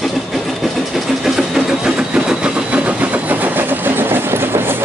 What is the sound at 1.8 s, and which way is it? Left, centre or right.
Train, centre.